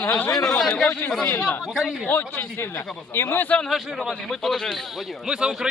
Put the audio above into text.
Заангажированы очень сильно. Очень сильно. И мы заангажированы, мы тоже. Мы за Украину.